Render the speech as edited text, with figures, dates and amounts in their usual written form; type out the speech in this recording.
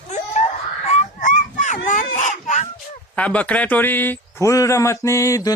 આ બકરા ટોરી ફૂલ રમતની.